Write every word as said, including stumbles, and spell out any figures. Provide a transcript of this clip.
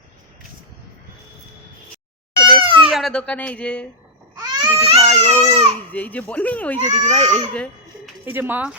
চলে এসছি আমরা দোকানে। এই যে দিদি ভাই, ওই যে, এই যে বনি, ওই যে দিদি ভাই, এই যে এই যে মা।